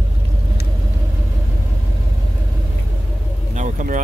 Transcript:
Now we're coming around.